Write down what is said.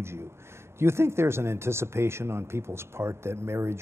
You. Do you think there's an anticipation on people's part that marriage